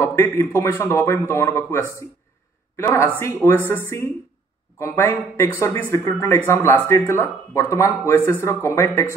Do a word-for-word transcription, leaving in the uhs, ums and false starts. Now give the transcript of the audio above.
Update information ଦେବା ପାଇଁ ମୁଁ ତୁମମାନଙ୍କ ପାଖକୁ ଆସିଛି। ପିଲାମାନେ, ଆଜି O S S C Combined Tech Service Recruitment Exam last date ଥିଲା। ବର୍ତ୍ତମାନ ଓଏସ୍ଏସ୍ସିର କମ୍ବାଇନ୍ ଟେକ୍।